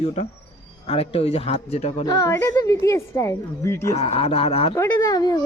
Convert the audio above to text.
ওটা আর একটা ওই যে হাত যেটা করে। ওটা তো BTS style. BTS. আর আর আর ওটা তো আমিও।